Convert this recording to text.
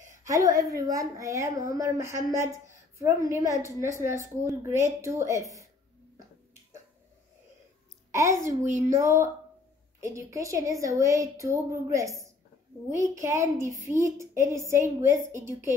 Hello everyone, I am Omar Muhammad from Rima International School, Grade 2F. As we know, education is a way to progress. We can defeat anything with education.